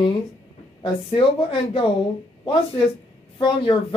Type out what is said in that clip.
As silver and gold, watch this, from your